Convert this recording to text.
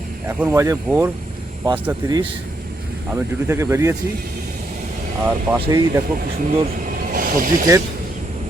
এখন বাজে ভোর 5:30। আমি ডিউটি থেকে বেরিয়েছি, আর পাশেই দেখো কি সুন্দর সবজি ক্ষেত।